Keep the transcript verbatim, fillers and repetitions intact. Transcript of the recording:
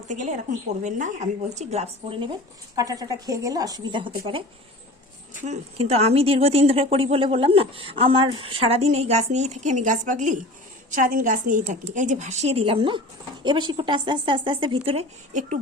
করতে গেলে এরকম করবেন না, আমি বলছি গ্লাভস পরে নেবেন, কাটা টাটা খেয়ে গেলে অসুবিধা হতে পারে। হুম, কিন্তু আমি দীর্ঘদিন ধরে করি বলে বললাম না, আমার সারাদিন এই গাছ নিয়েই থাকি, আমি গাছ পাগলি, সারাদিন গাছ নিয়েই থাকি। এই যে ভাসিয়ে দিলাম না, এবার শিকড়টা আস্তে আস্তে আস্তে আস্তে ভিতরে একটু।